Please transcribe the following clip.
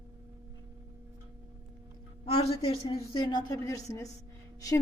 Arzu ederseniz üzerine atabilirsiniz. Şimdi